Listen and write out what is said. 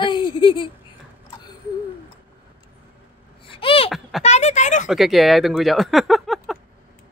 Eh, tak ada, tak ada. Okey, I tunggu jap.